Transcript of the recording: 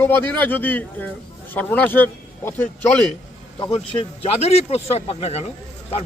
মৌলবাদীরা যদি সর্বনাশের পথে চলে, তখন সে যাদেরই প্রশ্রয় পাক না কেন তার।